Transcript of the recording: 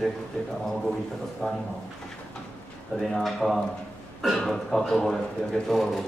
Těch analogových katastrálních map. Tady je nějaká přehledka toho, jak je to.